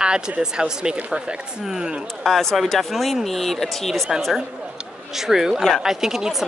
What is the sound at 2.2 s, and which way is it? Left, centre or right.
Speech, centre.